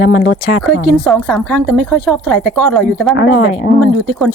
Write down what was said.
แล้วมันรสชาติ เคยกินสองสามครั้งแต่ไม่ค่อยชอบเท่าไหร่แต่ก็อร่อยอยู่แต่ว่าไม่ได้แบบ อร่อย มันอยู่ที่คน